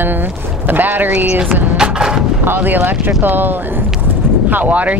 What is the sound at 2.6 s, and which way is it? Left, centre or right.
Speech, right.